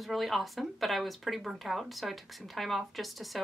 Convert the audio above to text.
Was really awesome, but I was pretty burnt out, so I took some time off just to sew.